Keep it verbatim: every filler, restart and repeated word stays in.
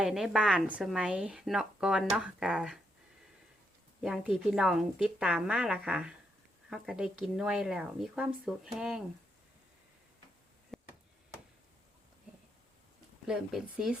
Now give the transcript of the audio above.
ในบ้านสมัยเนาะก่อนเนาะกะ อย่างที่พี่น้องติดตามมาล่ะค่ะ เขาก็ได้กินหน่วยแล้ว มีความสุขแห้ง เริ่มเป็นสี